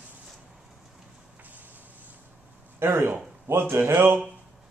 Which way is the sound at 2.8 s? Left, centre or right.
Right.